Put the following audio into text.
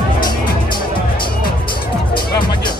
Μπράβο, μαγκές.